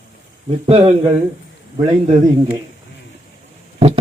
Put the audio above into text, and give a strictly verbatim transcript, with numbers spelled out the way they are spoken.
வித்தகங்கள் விளைந்தது இங்கே.